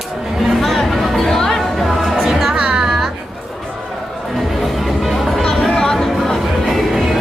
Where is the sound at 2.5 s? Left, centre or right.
Right.